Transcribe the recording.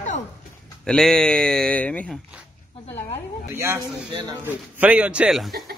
Dele, mija. Frío, chela.